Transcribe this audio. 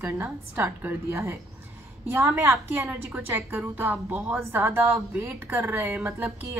करना स्टार्ट कर दिया है। यहाँ मैं आपकी एनर्जी को चेक करूँ तो आप बहुत ज़्यादा वेट कर रहे हैं, मतलब कि।